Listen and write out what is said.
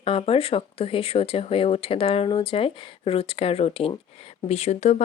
আবার শক্ত হয়ে সোজা হয়ে উঠে দাঁড়ানো যায় রোজকার রুটিন। বিশুদ্ধ।